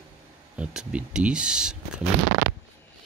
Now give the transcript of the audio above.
That be this coming.